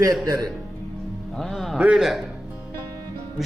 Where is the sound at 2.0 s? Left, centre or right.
Centre.